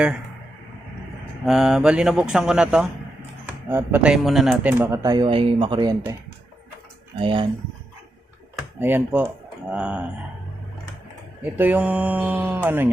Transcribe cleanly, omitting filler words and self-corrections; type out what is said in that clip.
Bali nabuksan ko na to. At patayin muna natin, baka tayo ay makuryente. Ayan. Ayan po. Ito yung ano niya.